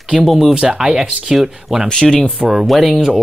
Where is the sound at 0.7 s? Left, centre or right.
Right.